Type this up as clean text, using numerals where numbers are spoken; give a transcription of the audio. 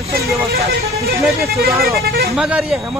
व्यवस्था है इसमें भी सुधार हो, मगर ये।